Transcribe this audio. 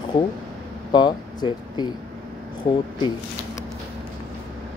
خو طا زیر تی، خوتی.